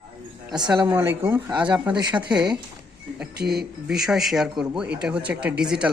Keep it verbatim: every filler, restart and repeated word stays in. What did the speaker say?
আসসালামু আলাইকুম। আজ আপনাদের সাথে একটি বিষয় শেয়ার করব। এটা হচ্ছে একটা ডিজিটাল।